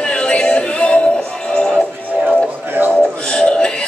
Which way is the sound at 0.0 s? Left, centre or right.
Left.